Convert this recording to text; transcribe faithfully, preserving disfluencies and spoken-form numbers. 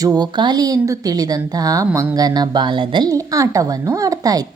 ಜೋಕಾಲಿ ಎಂದು ತಿಳಿದಂತಹ ಮಂಗನ ಬಾಲದಲ್ಲಿ ಆಟವನ್ನು ಆಡ್ತಾ ಇತ್ತು.